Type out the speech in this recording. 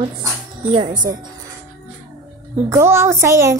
Here, so go outside and